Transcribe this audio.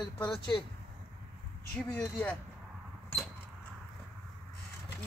پرچه چی بیدیه؟